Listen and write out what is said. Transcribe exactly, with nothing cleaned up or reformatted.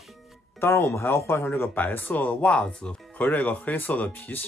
当然，我们还要换上这个白色的袜子和这个黑色的皮鞋。